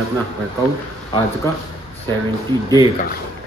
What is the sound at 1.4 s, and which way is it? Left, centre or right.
A man's voice, centre.